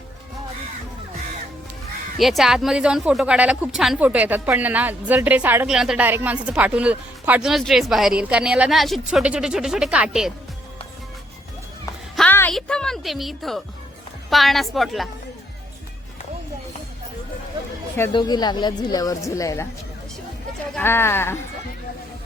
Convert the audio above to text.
याच्या आतमध्ये जाऊन फोटो काढायला खूप छान फोटो येतात, पण ना जर ड्रेस अडकला ना तर डायरेक्ट माणसाचं फाटूनच ड्रेस बाहेर येईल, कारण याला ना असे छोटे छोटे छोटे छोटे काटे आहेत. हा, इथं म्हणते मी, इथं पाळणा स्पॉटला. ह्या दोघी लागल्या झुल्यावर झुलायला. हा.